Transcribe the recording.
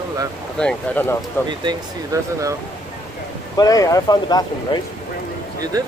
I think. I don't know. He thinks he doesn't know. But hey, I found the bathroom, right? You did?